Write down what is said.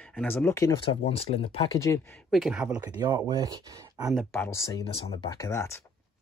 And as I'm lucky enough to have one still in the packaging, we can have a look at the artwork and the battle scene that's on the back of that.